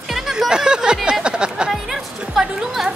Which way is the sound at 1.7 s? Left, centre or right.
Centre.